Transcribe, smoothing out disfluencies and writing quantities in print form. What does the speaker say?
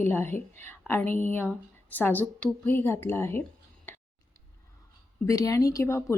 आहे आणि साजूक तूपही घातलं आहे. बिर्याणी किंवा.